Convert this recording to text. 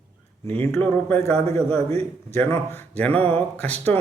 నీ ఇంట్లో రూపాయి కాదు కదా అది. జనం కష్టం.